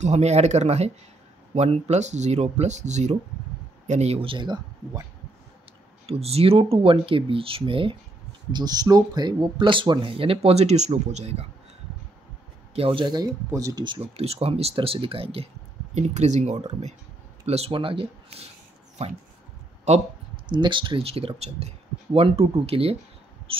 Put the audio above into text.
तो हमें ऐड करना है 1 + 0 + 0, यानी ये हो जाएगा 1। तो 0 टू 1 के बीच में जो स्लोप है वो +1 है, यानी पॉजिटिव स्लोप हो जाएगा। क्या हो जाएगा ये? Positive slope. तो इसको हम इस तरह से दिखाएंगे इंक्रीजिंग ऑर्डर में, +1 आ गया, फाइन। अब नेक्स्ट रेंज की तरफ चलते हैं। 1 टू 2 के लिए।